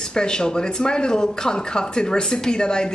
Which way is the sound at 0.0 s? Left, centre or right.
Centre.